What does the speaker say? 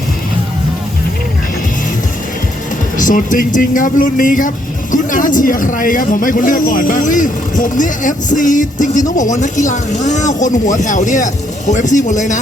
สุดจริง ๆ ครับรุ่นนี้ครับ คุณอาร์ตเชียร์ใครครับ ผมให้คุณเลือกก่อนบ้าง โอ้ยผมนี่ FC จริงๆ ต้องบอกว่านักกีฬา 5 คนหัวแถวเนี่ย ผม FC หมดเลยนะ